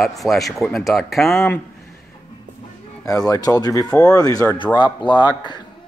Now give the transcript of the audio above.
Flashequipment.com. As I told you before, these are drop lock.